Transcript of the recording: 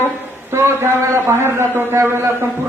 तो ज्या वेळेला बाहेर जातो त्यावेळेला संपूर्ण.